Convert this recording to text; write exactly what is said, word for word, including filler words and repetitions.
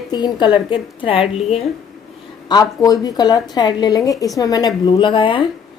तीन कलर के थ्रेड लिए हैं, आप कोई भी कलर थ्रेड ले लेंगे। इसमें मैंने ब्लू लगाया है।